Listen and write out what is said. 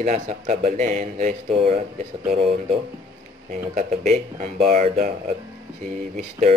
Sila sa Cabalen Restaurant sa Toronto. Ay magkatabi ang Barda at si Mr.